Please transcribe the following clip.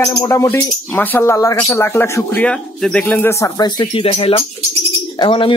এখানে মোটামুটি মাশাআল্লাহ, আল্লাহর কাছে লাখ লাখ শুকরিয়া যে দেখলেন যে সারপ্রাইজটা কি দেখাইলাম। এখন আমি